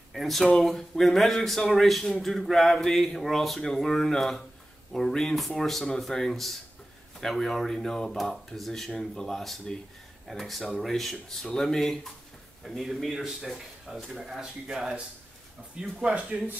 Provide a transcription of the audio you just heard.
And so we're going to measure acceleration due to gravity, and we're also going to learn or reinforce some of the things that we already know about position, velocity, and acceleration. So I need a meter stick. I was going to ask you guys a few questions.